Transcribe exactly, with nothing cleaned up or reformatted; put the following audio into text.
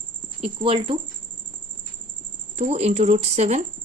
equal to two into root seven.